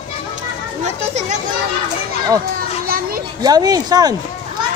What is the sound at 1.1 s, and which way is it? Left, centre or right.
Speech, right.